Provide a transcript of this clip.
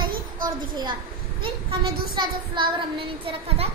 ही और दिखेगा। फिर हमें दूसरा जो फ्लावर हमने नीचे रखा था।